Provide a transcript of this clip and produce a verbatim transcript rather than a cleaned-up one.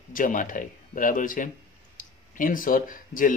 જમા થાય, બરાબર છે? ઇન શોર્ટ, જે.